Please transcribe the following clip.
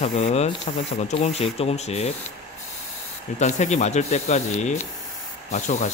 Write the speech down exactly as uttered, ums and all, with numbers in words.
차근 차근차근 조금씩 조금씩 일단 색이 맞을 때까지 맞춰 가시.